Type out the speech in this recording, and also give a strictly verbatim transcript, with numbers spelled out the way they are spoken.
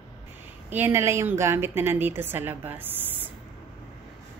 Iyan na lang yung gamit na nandito sa labas.